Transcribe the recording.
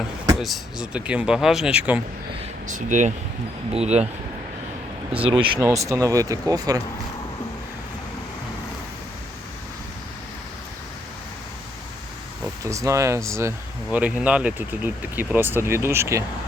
Ось з таким багажничком. Сюди буде зручно встановити кофр. Хто знає, в оригіналі тут ідуть такі просто дві дужки.